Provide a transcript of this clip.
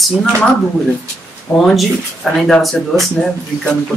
Madura, onde, além dela ser doce, né, brincando um pouquinho.